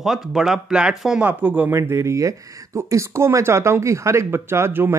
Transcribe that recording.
बहुत बड़ा प्लेटफॉर्म आपको गवर्नमेंट दे रही है। तो इसको मैं चाहता हूं कि हर एक बच्चा जो।